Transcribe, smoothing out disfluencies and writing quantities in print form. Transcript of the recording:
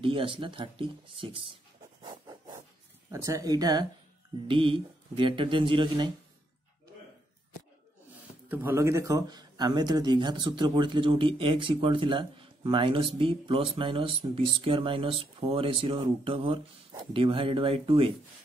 D ଆସିଲା 36। ଆଚ୍ଛା, ଏଇଟା D greater than 0 କି ନାହିଁ? ତ ଭଲ କି ଦେଖ, ଆମେ ଯେତେବେଳେ ଦ୍ୱିଘାତ ସୂତ୍ର ପଢିଥିଲେ, ଯୋଉଠି ଏକ୍ସ ଇକ୍ୱାଲ ଥିଲା minus b plus minus b square minus 4 ଏସିର root over divided by 2a।